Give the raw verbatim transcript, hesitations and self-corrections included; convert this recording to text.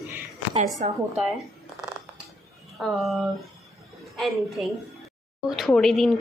ऐसा होता है एनीथिंग। तो थोड़े दिन।